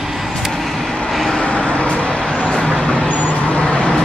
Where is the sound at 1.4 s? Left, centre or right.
Left.